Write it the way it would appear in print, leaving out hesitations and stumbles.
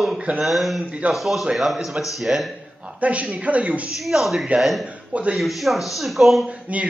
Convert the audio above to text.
可能比较缩水了，没什么钱啊。但是你看到有需要的人或者有需要的事工，你。